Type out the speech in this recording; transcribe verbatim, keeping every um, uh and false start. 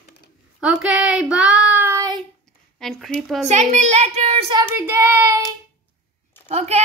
Okay, bye. And Creeper Send me letters every day. Okay.